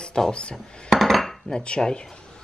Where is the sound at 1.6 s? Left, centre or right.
Left.